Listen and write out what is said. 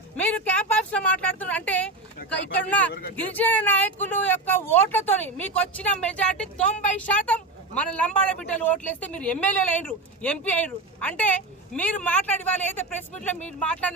మీరు camp office లో మాట్లాడుతున్నారు అంటే ఇక్కడున్న గిరిజన నాయకులు యొక్క ఓట్లతోని మీకు వచ్చిన మెజార్టీ 90% మన లంబాడ బిడ్డలు ఓట్లేస్తే మీరు ఎమ్మెల్యేలు అయినరు, ఎంపీ అయినరు. అంటే మీరు మాట్లాడి వాళ్ళు అయితే ప్రెస్ మీట్ లో మీరు మాట్లాడిన.